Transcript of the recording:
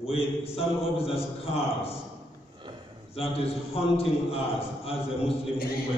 With some of the scars that is haunting us as a Muslim Ummah.